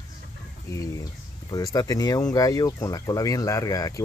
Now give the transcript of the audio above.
Y pues esta tenía un gallo con la cola bien larga. Aquí.